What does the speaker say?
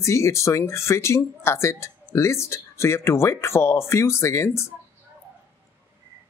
See, it's showing fetching asset list. So you have to wait for a few seconds.